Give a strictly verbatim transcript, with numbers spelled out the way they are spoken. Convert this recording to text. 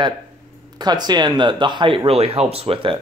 That cuts in, the, the height really helps with it.